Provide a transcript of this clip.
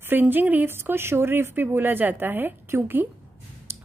fringing reefs को शोर reef भी बोला जाता है क्योंकि